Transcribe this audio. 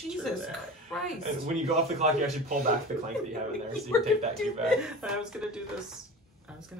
Jesus Christ. And when you go off the clock, you actually pull back the clank that you have in there, so you can take that cube back. I was gonna do this. I was gonna.